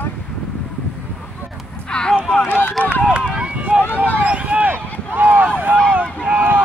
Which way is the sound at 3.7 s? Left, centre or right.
Centre.